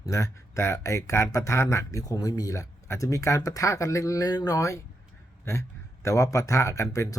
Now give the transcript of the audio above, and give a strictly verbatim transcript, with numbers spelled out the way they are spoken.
นะแต่ไอการปะทะหนักนี่คงไม่มีละอาจจะมีการปะทะกันเล็กๆน้อยๆ นะแต่ว่าปะทะกันเป็น